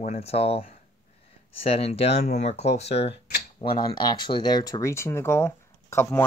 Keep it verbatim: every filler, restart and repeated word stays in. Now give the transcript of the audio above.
When it's all said and done, when we're closer, when I'm actually there to reaching the goal. A couple more.